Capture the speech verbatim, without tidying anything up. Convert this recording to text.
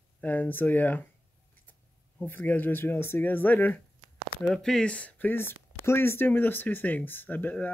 And so yeah, hopefully you guys enjoyed this video. I'll see you guys later. Uh, peace. Please, please do me those two things. I bet.